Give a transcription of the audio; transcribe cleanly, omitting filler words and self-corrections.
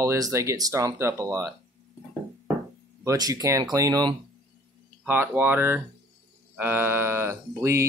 Is they get stomped up a lot. But you can clean them. Hot water, bleach.